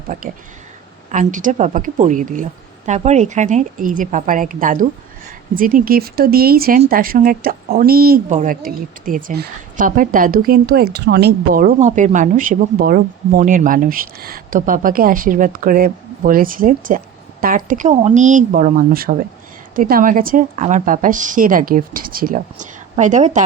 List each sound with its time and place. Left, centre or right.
0.1 s speech: right